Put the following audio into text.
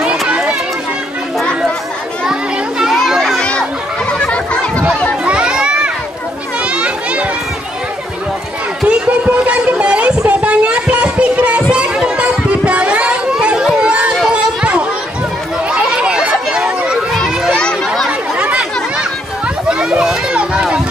Dikumpulkan kembali sedotannya, plastik kresek tetap di bawah ketua kelompok.